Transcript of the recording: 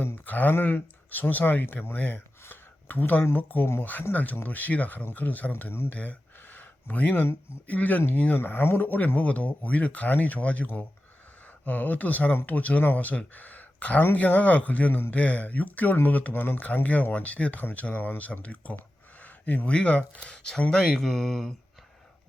간을 손상하기 때문에 2달 먹고 뭐 한 달 정도 쉬라 하는 그런 사람도 있는데, 머위는 1년, 2년 아무리 오래 먹어도 오히려 간이 좋아지고, 어떤 사람 또 전화 와서 간경화가 걸렸는데 6개월 먹었더만은 간경화가 완치됐다 하면 전화 오는 사람도 있고, 이 머위가 상당히 그